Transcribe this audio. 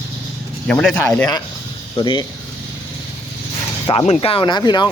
ยังไม่ได้ถ่ายเลยฮะ ตัวนี้39,000นะพี่น้อง